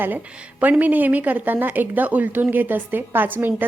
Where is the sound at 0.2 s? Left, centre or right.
Right.